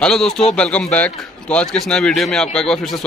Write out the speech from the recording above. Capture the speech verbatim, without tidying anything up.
Hello दोस्तों, welcome back. तो आज के इस नए वीडियो में आपका एक बार फिर से।